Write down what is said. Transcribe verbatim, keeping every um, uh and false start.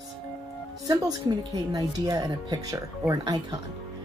Symbols communicate an idea in a picture or an icon.